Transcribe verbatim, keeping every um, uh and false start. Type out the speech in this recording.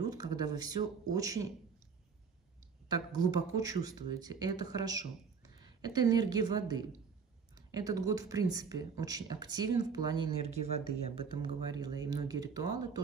Когда вы все очень так глубоко чувствуете, и это хорошо. Это энергия воды. Этот год, в принципе, очень активен в плане энергии воды. Я об этом говорила. И многие ритуалы тоже.